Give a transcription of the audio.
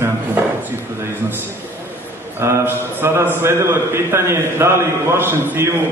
Tu cifru da iznosi. Sada sledilo je pitanje da li u vašem timu